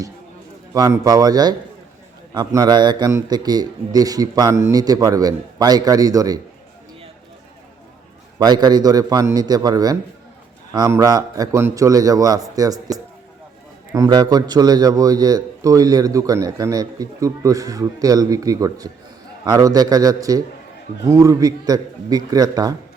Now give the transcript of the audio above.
পান পাওয়া যায়। আপনারা এখান থেকে দেশি পান নিতে পারবেন পাইকারি দরে, পাইকারি দরে পান নিতে পারবেন। আমরা এখন চলে যাব আস্তে আস্তে, আমরা এখন চলে যাব ওই যে তৈলের দোকানে। এখানে একটি ছোট্ট শিশু তেল বিক্রি করছে। আরও দেখা যাচ্ছে গুড় বিক্রেতা।